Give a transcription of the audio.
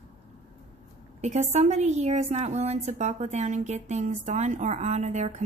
Because somebody here is not willing to buckle down and get things done or honor their